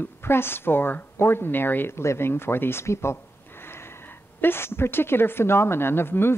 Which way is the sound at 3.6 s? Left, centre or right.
Left.